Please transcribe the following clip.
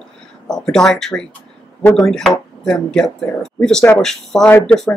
podiatry. We're going to help them get there. We've established 5 different